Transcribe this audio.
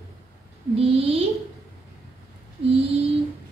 D E.